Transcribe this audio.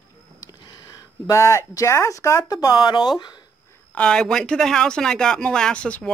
But Jazz got the bottle. I went to the house and I got molasses.